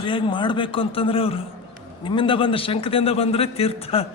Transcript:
ಸರಿಯಾಗಿ ಮಾಡಬೇಕು ಅಂತಂದರೆ ಅವರು ನಿಮ್ಮಿಂದ ಬಂದ ಶಂಖದಿಂದ ಬಂದರೆ ತೀರ್ಥ.